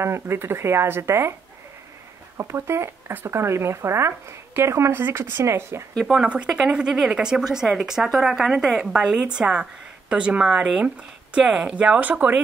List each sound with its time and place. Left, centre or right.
0.0 s speech: right
2.3 s speech: right
6.1 s speech: centre